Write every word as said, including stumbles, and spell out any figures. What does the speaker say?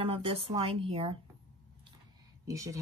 Of this line here, you should